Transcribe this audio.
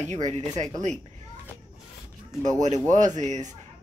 You ready to take a leak. But what it was is,